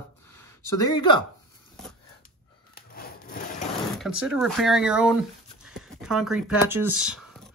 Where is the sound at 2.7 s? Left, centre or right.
Left.